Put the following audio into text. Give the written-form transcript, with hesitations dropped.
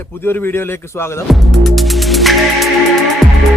പുതിയൊരു വീഡിയോയിലേക്ക് സ്വാഗതം.